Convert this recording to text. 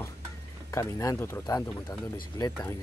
Caminando, trotando, montando en bicicleta.